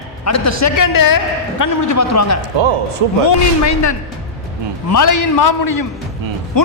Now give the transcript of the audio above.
அடுத்த செகண்டே கண்டுபிடிச்சு பார்த்துருவாங்க. ஓ சூப்பர். மூனின் மைந்தன் மலையின் மாமுனியும்.